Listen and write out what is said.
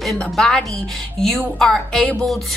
In the body, you are able